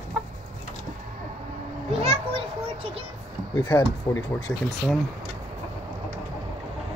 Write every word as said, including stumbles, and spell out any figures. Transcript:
We have forty-four chickens. We've had forty-four chickens, son.